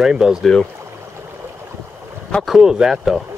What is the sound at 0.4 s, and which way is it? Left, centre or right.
Speech, centre.